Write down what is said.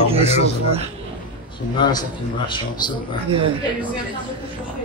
Some nice looking restaurants, isn't there? Yeah.